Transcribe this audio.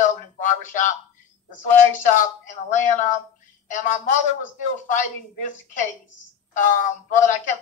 His barbershop, the Swag Shop in Atlanta. And my mother was still fighting this case, but I kept